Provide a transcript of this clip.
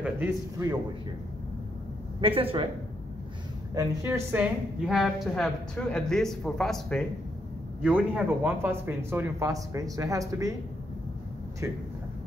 At least three over here. Make sense, right? And here same, you have to have two at least for phosphate. You only have a one phosphate in sodium phosphate, so it has to be two.